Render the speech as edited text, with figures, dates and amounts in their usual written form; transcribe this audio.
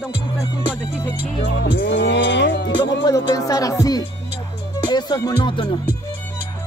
Cooper junto al de Stephen King. ¿Y cómo puedo pensar así? Eso es monótono.